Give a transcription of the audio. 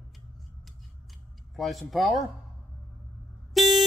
Apply some power.